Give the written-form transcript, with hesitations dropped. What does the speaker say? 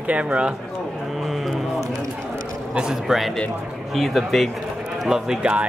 Camera. This is Brandon. He's a big, lovely guy.